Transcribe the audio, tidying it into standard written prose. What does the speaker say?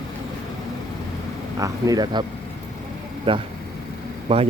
อ่ะนี่แหละครับ นะ มา